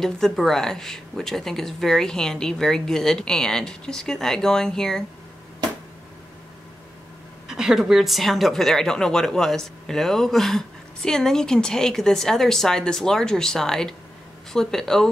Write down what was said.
Of the brush, which I think is very handy, very good, and just get that going here. I heard a weird sound over there. I don't know what it was. Hello? See, and then you can take this other side, this larger side, flip it over.